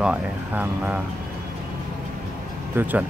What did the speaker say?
Loại hàng tiêu chuẩn.